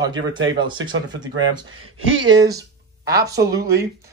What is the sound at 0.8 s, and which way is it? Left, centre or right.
Speech, right.